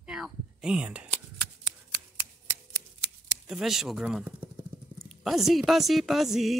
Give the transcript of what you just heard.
And the vegetable gremlin. Buzzy, buzzy, buzzy.